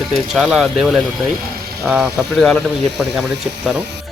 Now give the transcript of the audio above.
అయితే చాలా దేవాలయాలు ఉంటాయి. సపరేట్ కావాలంటే మీకు చెప్పండి, కామెంట్ చెప్తాను.